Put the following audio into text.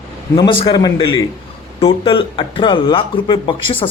नमस्कार मंडळी, टोटल 18 लाख रुपये बक्षीस.